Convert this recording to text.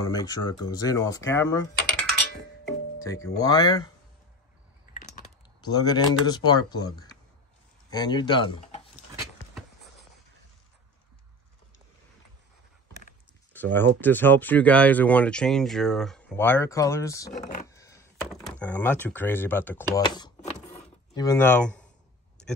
Want to make sure it goes in off camera. Take your wire, plug it into the spark plug, and you're done. So I hope this helps you guys who want to change your wire colors. I'm not too crazy about the cloth, even though